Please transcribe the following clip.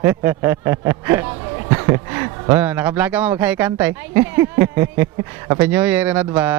Oh, naka-vlog ka, mag-hi ka, antay. Hi, hi. Happy New Year in advance.